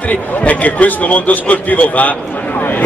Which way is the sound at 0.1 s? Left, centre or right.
Left.